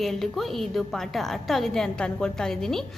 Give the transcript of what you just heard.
ಎಲ್ರಿಗೂ ಇದು ಪಾಠ ಅರ್ಥ ಆಗಿದೆ ಅಂತ ಅಂದ್ಕೊಳ್ತಾ ಇದ್ದೀನಿ.